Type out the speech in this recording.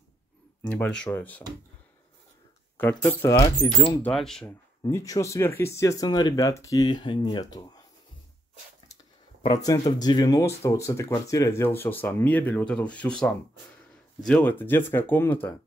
Небольшое все. Как-то так, идем дальше. Ничего сверхъестественного, ребятки, нету. Процентов 90 вот с этой квартиры я делал все сам. Мебель, вот эту всю сам делал. Это детская комната.